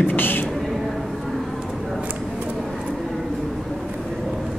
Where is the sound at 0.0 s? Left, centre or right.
Left.